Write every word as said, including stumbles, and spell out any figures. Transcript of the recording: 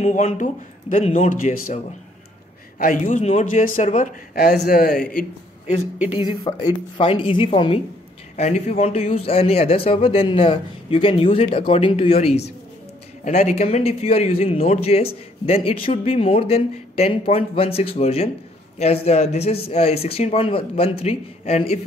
Move on to the Node J S server. I use Node J S server as, uh, it is it easy it find easy for me, and if you want to use any other server, then, uh, you can use it according to your ease. And I recommend if you are using Node J S, then it should be more than ten point one six version, as, uh, this is, uh, sixteen point one three, and if